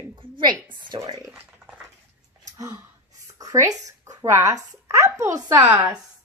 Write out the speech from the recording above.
Great story. Crisscross applesauce.